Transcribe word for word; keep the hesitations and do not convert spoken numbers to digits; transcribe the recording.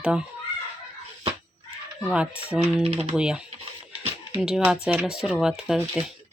आता वाचून बघूया, म्हणजे वाचायला सुरुवात करते.